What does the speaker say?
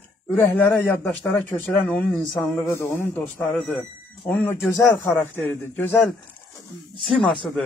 Ürəklərə, yaddaşlara köçürən onun insanlığıdır, onun dostlarıdır, onun o gözəl xarakteridir, gözəl simasıdır.